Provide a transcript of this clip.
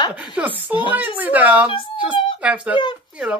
Just slightly down, just half step, you know.